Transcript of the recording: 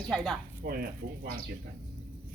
ใช่ได้ โอ้ยเนี่ยถุงวางเขียนไป